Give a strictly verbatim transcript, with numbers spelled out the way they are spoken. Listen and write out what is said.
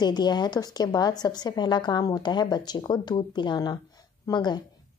दे दिया है तो उसके बाद सबसे पहला काम होता है बच्चे को दूध पिलाना। मगर।